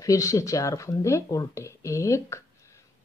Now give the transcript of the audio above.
फिर से 4 फंदे उल्टे, 1।